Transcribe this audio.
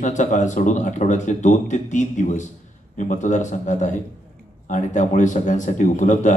काळ सोडून आठवड्यातले 2 ते 3 दिवस मी मतदारसंघात आहे आणि त्यामुळे सगळ्यांसाठी उपलब्ध आहे.